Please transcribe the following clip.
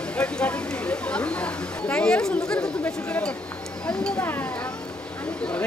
তাই এর সুন্দর করে কিন্তু বেশি করে।